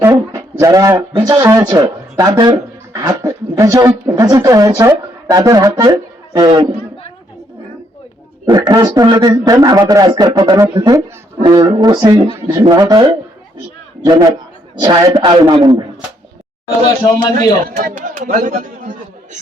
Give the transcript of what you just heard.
যারা বিজয়ী হয়েছে তাদের হাতে, বিজিত হয়েছে তাদের হাতে ক্রেস্ট তুলে দিতেন আমাদের আজকের প্রধান অতিথি ওসি মহোদয় জনাব শাহেদ আল মামুন। সম্মান দিও।